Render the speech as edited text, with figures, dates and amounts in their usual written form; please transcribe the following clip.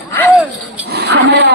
సమయం.